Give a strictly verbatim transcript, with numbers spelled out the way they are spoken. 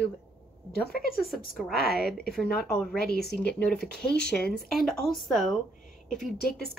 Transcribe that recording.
Don't forget to subscribe if you're not already so you can get notifications. And also, if you dig this